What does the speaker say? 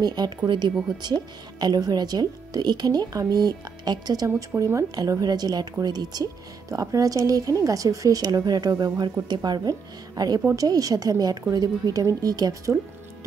আমি অ্যাড করে দেব হচ্ছে aloe vera gel. তো এখানে আমি 1 চা চামচ পরিমাণ aloe vera gel add করে দিচ্ছি। তো আপনারা চাইলে এখানে গাছের ফ্রেশ অ্যালোভেরাটাও ব্যবহার করতে পারবেন। আর এ পর্যায়ে এর সাথে আমি অ্যাড করে দেবো vitamin E capsule.